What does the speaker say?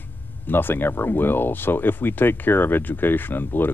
nothing ever will. So if we take care of education and political